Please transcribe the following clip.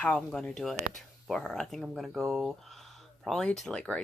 How I'm going to do it for her. I think I'm going to go probably to like right.